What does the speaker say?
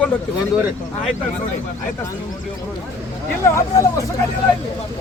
ಆಯ್ತಾ ನೋಡಿ, ಆಯ್ತಾ? ಇಲ್ಲ, ಒಬ್ರಲ್ಲ, ಹೊಸ ಗಾಡಿ ಇಲ್ಲ ಇಲ್ಲಿ.